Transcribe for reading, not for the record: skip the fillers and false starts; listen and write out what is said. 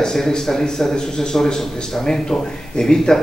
Hacer esta lista de sucesores o testamento evita